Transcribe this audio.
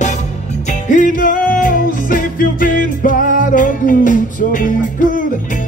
He knows if you've been bad or good, so be good.